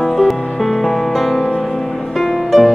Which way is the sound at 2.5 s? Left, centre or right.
Centre.